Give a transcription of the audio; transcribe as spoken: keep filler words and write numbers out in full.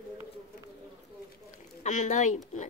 Ja, men det har gjort.